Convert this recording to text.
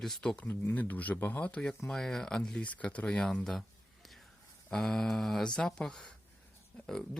Лісток не дуже багато, як має англійська троянда. А запах.